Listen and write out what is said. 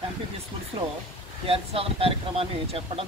MPP స్కూల్స్లో ఈ హరిత సాధన కార్యక్రమాన్ని చేపట్టడం.